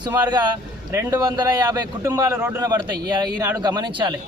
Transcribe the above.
సుమారుగా 250 కుటుంబాలు రోడ్డున పడతాయి. ఈనాడు గమనించాలి.